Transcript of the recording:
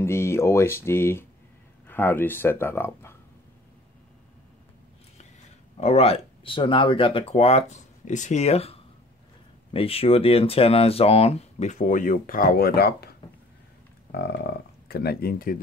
The OSD, how to set that up. Alright, so now we got the quad is here. Make sure the antenna is on before you power it up. Connecting to